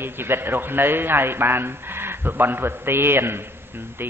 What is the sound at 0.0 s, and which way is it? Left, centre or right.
A man's voice, right.